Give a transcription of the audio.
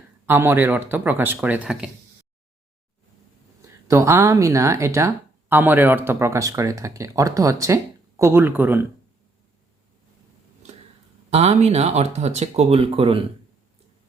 আমরের অর্থ প্রকাশ করে থাকে। তো আমিনা এটা আমরের অর্থ প্রকাশ করে থাকে, অর্থ হচ্ছে কবুল করুন। আমিনা অর্থ হচ্ছে কবুল করুন।